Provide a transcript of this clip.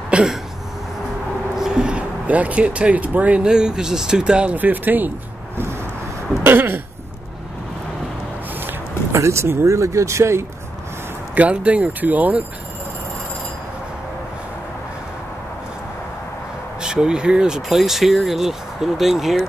Now I can't tell you it's brand new because it's 2015. But it's in really good shape. Got a ding or two on it. Show you here, there's a place here, got a little ding here.